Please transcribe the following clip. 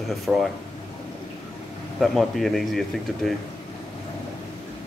Her fry. That might be an easier thing to do.